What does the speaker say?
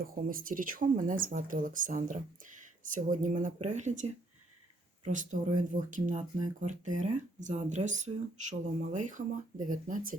Нерухомості Річхом, мене звати Олександра. Сьогодні ми на перегляді просторої двохкімнатної квартири за адресою Шолома Алейхема, 19.